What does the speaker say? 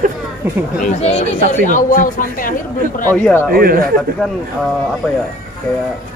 Maksudnya ini dari awal sampai akhir belum pernah. Oh iya, tapi kan apa ya, kayak.